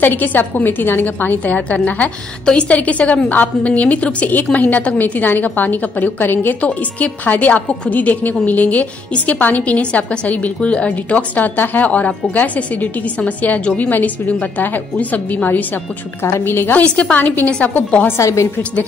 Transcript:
तरीके से आपको मेथी दाने का पानी तैयार करना है। तो इस तरीके से अगर आप नियमित रूप से एक महीना तक मेथी दाने का पानी का प्रयोग करेंगे तो इसके फायदे आपको खुद ही देखने को मिलेंगे। इसके पानी पीने से आपका शरीर बिल्कुल डिटॉक्स रहता है और आपको गैस एसिडिटी की समस्या है जो भी मैंने इस वीडियो में बताया है उन सब बीमारियों से आपको छुटकारा मिलेगा। तो इसके पानी पीने से आपको बहुत सारे बेनिफिट्स देखने